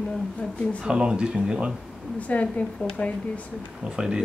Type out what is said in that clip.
No, I think so. How long has this been going on? This I think 4-5 days. 4-5 days.